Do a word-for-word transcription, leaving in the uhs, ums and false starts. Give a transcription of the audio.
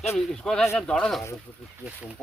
કેમ ઇસકો થાય છે, દોડો છો?